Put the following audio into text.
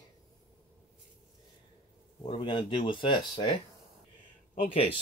What are we going to do with this, eh? Okay,